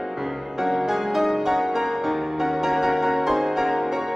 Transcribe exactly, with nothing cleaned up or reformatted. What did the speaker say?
(no speech)